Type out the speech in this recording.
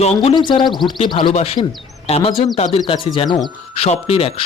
জঙ্গলে যারা ঘুরতে ভালোবাসেন, অ্যামাজন তাদের কাছে যেন স্বপ্নের এক।